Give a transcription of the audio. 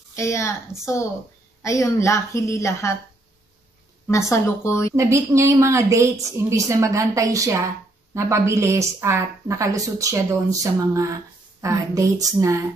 Kaya, so, ayun, luckily lahat nasa loko. Na-beat niya yung mga dates, imbis na maghantay siya, napabilis at nakalusot siya doon sa mga dates na.